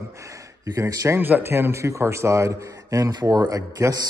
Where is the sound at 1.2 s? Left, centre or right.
Right.